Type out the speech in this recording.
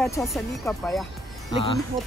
अच्छा सनी का पाया, लेकिन।